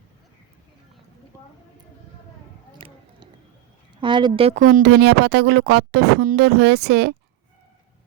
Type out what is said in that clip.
আর দেখুন ধনিয়া পাতাগুলো কত সুন্দর হয়েছে।